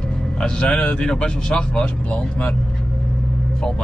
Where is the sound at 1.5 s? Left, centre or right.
Left.